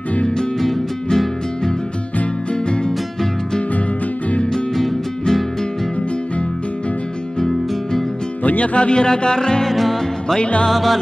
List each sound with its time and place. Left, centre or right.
0.6 s music: centre
8.7 s music: left
9.7 s music: centre